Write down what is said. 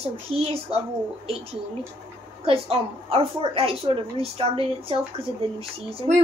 So he is level 18. Because our Fortnite sort of restarted itself because of the new season. Wait,